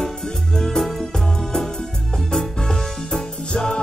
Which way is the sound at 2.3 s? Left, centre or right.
Centre.